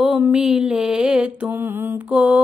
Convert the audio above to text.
मिले तुमको।